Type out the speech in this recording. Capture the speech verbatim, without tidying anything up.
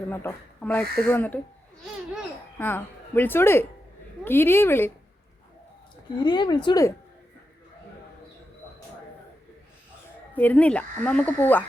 കേട്ടോ നമ്മളെ അടുത്തേക്ക് വന്നിട്ട്. ആ വിളിച്ചൂട്, കീരിയെ വിളി, കീരിയെ വിളിച്ചൂട്. വരുന്നില്ല. അമ്മ നമുക്ക് പോവാ.